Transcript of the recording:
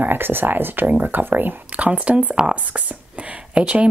Exercise during recovery. Constance asks, HA.